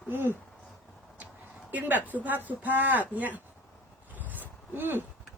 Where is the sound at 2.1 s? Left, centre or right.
Right.